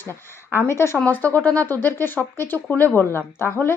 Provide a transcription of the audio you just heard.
না। আমি তো সমস্ত ঘটনা তোদেরকে সব কিছু খুলে বললাম, তাহলে?